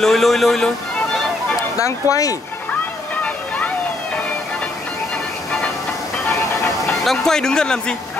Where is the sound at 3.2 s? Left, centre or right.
Left.